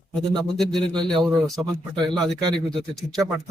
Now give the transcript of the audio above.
ಅದನ್ನ ಮುಂದಿನ ದಿನಗಳಲ್ಲಿ ಅವರು ಸಂಬಂಧಪಟ್ಟ ಎಲ್ಲ ಅಧಿಕಾರಿಗಳ ಜೊತೆ ಚರ್ಚೆ ಮಾಡ್ತಾರೆ.